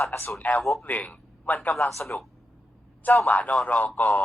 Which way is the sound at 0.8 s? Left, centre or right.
Left.